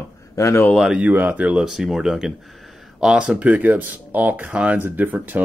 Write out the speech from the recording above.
And I know a lot of you out there love Seymour Duncan. Awesome pickups, all kinds of different tones.